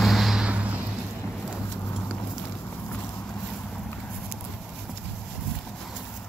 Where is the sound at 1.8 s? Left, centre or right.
Left.